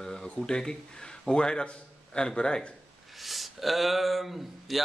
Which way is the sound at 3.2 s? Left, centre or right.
Centre.